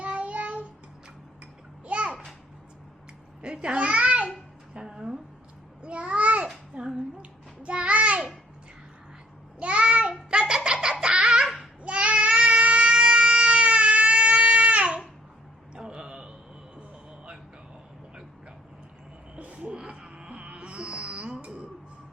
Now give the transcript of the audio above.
จ้า จ้า จ้า จ้าจ้าจ้าจ้าจ้า